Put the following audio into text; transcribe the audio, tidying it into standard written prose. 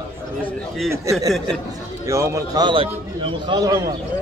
أكيد. يوم الخالك. يوم الخال عمر.